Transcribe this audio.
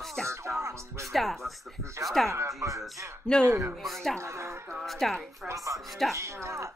Stop. Stop. Stop. No. Stop. Stop. Stop.